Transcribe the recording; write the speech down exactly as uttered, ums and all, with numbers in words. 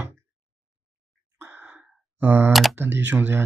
아, 단디 숑.